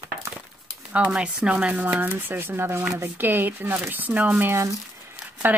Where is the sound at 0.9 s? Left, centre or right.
Centre.